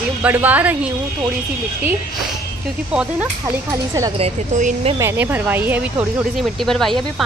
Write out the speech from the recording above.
बढ़वा रही हूँ थोड़ी सी मिट्टी, क्योंकि पौधे ना खाली खाली से लग रहे थे, तो इनमें मैंने भरवाई है अभी थोड़ी थोड़ी सी मिट्टी भरवाई है। अभी।